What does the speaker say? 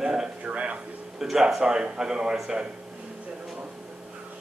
That. Giraffe. The draft, sorry, I don't know what I said.